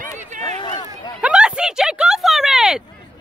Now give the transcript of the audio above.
Come on, CJ, go for it!